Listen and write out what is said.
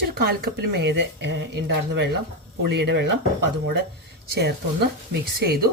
ഒരു കാൽ കപ്പിന് മേതെ ഉണ്ടായിരുന്ന വെള്ളം, പുളിയുടെ വെള്ളം, അപ്പം അതും കൂടെ ചേർത്തൊന്ന് മിക്സ് ചെയ്തു.